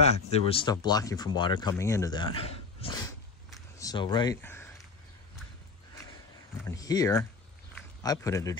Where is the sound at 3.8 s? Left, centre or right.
Centre.